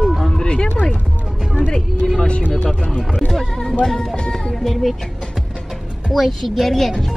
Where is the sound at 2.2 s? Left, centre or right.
Left.